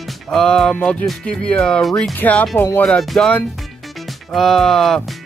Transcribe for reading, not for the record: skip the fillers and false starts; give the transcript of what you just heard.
I'll just give you a recap on what I've done.